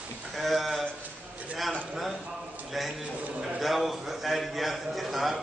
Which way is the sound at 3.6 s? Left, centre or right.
Centre.